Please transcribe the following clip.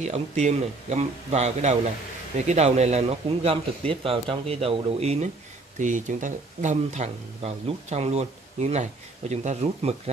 ống tiêm này găm vào cái đầu này, thì cái đầu này là nó cũng găm trực tiếp vào trong cái đầu đầu in ấy, thì chúng ta đâm thẳng vào rút trong luôn như thế này và chúng ta rút mực ra.